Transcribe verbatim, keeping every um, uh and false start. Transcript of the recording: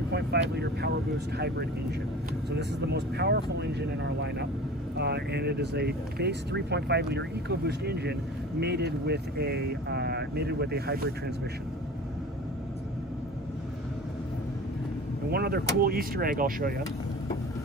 point five liter PowerBoost hybrid engine. So this is the most powerful engine in our lineup, uh, and it is a base three point five liter EcoBoost engine mated with a, uh, mated with a hybrid transmission. And one other cool Easter egg I'll show you.